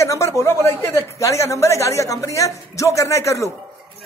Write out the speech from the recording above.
Number बोलो, बोला ये देख गाड़ी का नंबर है, गाड़ी का कंपनी है, जो करना है कर लो।